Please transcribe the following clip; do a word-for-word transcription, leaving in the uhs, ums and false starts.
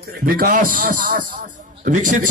विकास विकसित।